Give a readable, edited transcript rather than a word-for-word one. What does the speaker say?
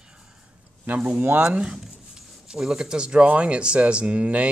Number one, we look at this drawing, it says name.